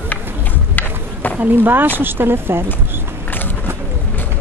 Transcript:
Ali embaixo os teleféricos.